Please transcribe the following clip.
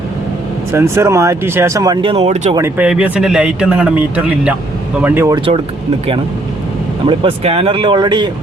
Sensor മാറ്റി ശേഷം വണ്ടി ഒന്ന് ഓടിച്ചു നോക്കണം. ഇപ്പോൾ ABSന്റെ ലൈറ്റ് ഒന്നും കണ്ട മീറ്ററിലില്ല. ഇപ്പോൾ വണ്ടി ഓടിച്ചോട് നിൽക്കുകയാണ്. നമ്മളിപ്പോൾ സ്കാനറിൽ ഓൾറെഡി.